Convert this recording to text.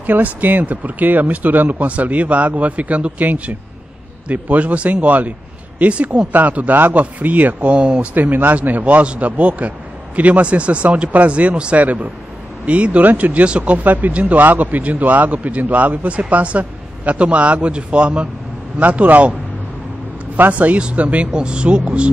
Que ela esquenta, porque misturando com a saliva, a água vai ficando quente. Depois você engole. Esse contato da água fria com os terminais nervosos da boca cria uma sensação de prazer no cérebro. E durante o dia seu corpo vai pedindo água, pedindo água, pedindo água, e você passa a tomar água de forma natural. Faça isso também com sucos.